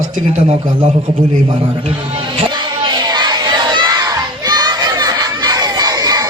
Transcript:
First കിട്ടാൻ നോക്കാം. അള്ളാഹു കബൂൽ ചെയ്യുമാറാകട്ടെ.